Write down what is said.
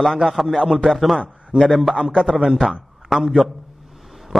Balaa nga xam ne amul pertement, nga dem ba am 80 ans, am jot.